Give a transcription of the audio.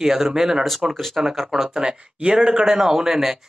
ಅದ್ರ ಮೇಲೆ ನಡ್ಸ್ಕೊಂಡು ಕೃಷ್ಣನ ಕರ್ಕೊಂಡು ಹೋಗ್ತಾನೆ. ಎರಡು ಕಡೆನೂ ಅವನೇನೆ.